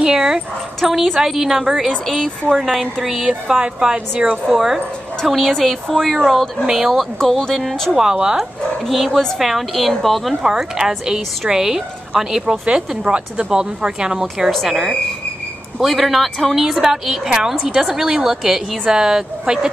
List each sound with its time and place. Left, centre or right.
0.0 s a woman's voice: centre
3.4 s a woman's voice: centre
4.5 s a woman's voice: centre
5.2 s a woman's voice: centre
7.2 s speech: centre
7.9 s a woman's voice: centre
8.8 s a woman's voice: centre
10.4 s a woman's voice: centre
14.5 s a woman's voice: centre